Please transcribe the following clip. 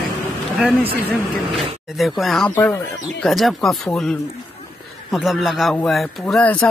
Rainy season के लिए। देखो यहाँ पर गजब का फूल मतलब लगा हुआ है पूरा, ऐसा।